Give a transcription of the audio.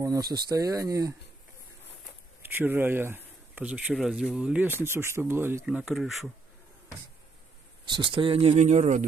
Оно состояние. Позавчера сделал лестницу, чтобы лазить на крышу. Состояние меня радует.